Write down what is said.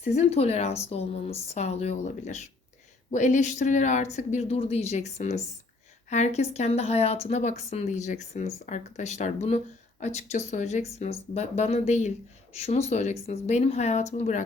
Sizin toleranslı olmanızı sağlıyor olabilir. Bu eleştirilere artık bir dur diyeceksiniz. Herkes kendi hayatına baksın diyeceksiniz arkadaşlar. Bunu açıkça söyleyeceksiniz. Bana değil, şunu söyleyeceksiniz. Benim hayatımı bırak.